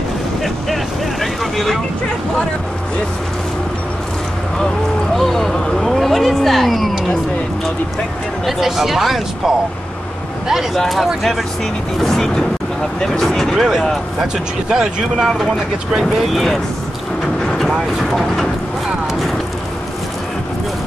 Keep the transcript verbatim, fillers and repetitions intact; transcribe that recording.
There you go, Emilio. I can tread water. This. Oh. Oh. What is that? That's a Nodipecten That's a A lion's paw. That is I have gorgeous. never seen it in situ. I have never seen it. Really? Uh, That's a, is that a juvenile, the one that gets great big? Yes. Lion's paw. Wow.